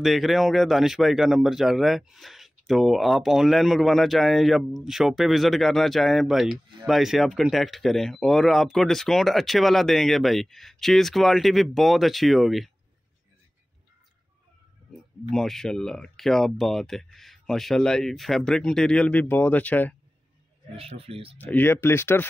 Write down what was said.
देख रहे होंगे, दानिश भाई का नंबर चल रहा है, तो आप ऑनलाइन मंगवाना चाहें या शॉप पे विज़िट करना चाहें, भाई से आप कांटेक्ट करें और आपको डिस्काउंट अच्छे वाला देंगे भाई। चीज़ क्वालिटी भी बहुत अच्छी होगी। माशाल्लाह क्या बात है, माशाल्लाह फैब्रिक मटेरियल भी बहुत अच्छा है। ये प्लिस्टर।